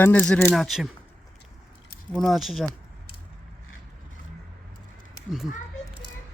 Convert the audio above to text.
Ben de zilini açayım. Bunu açacağım.